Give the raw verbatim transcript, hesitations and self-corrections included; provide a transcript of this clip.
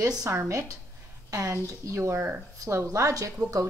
Disarm it, and your flow logic will go.